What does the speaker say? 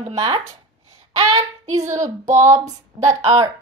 The mat, and these little bobs that are